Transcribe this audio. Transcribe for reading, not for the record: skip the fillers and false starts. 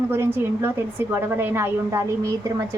గురించి ఇంట్లో తెలిసి గొడవలైనా అయి ఉండాలి. మీ ఇద్దరి మధ్య.